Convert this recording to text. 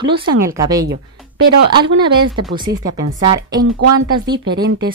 Incluso en el cabello. Pero ¿alguna vez te pusiste a pensar en cuántas diferentes